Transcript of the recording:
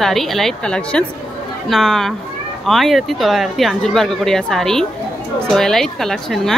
Sorry elite collections. நான் 1905 ரூபாய் இருக்கக்கூடிய sorry. So elite கலெக்ஷனுங்க.